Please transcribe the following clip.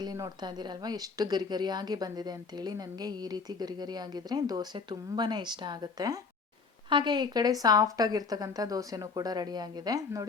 ಇಲ್ಲಿ ನೋಡ್ತಾ ಇದ್ದೀರಲ್ವ, ಎಷ್ಟು ಗರಿಗರಿಯಾಗಿ ಬಂದಿದೆ ಅಂತೇಳಿ. ನನಗೆ ಈ ರೀತಿ ಗರಿಗರಿಯಾಗಿದ್ದರೆ ದೋಸೆ ತುಂಬಾ ಇಷ್ಟ ಆಗುತ್ತೆ. ಹಾಗೆ ಈ ಕಡೆ ಸಾಫ್ಟಾಗಿರ್ತಕ್ಕಂಥ ದೋಸೆನೂ ಕೂಡ ರೆಡಿಯಾಗಿದೆ ನೋಡಿ.